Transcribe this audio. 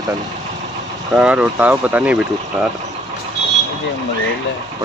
कहाँ टूटता है वो पता नहीं, अभी टूटता है।